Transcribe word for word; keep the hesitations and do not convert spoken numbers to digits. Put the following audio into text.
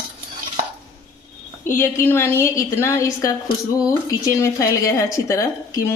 यकीन मानिए इतना इसका खुशबू किचन में फैल गया है अच्छी तरह कि।